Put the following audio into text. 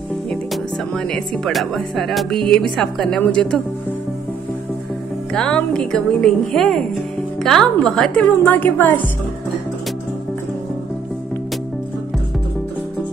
ये देखो सामान ऐसी पड़ा हुआ है सारा, अभी ये भी साफ करना है मुझे तो। काम की कमी नहीं है, काम बहुत है मम्मा के पास।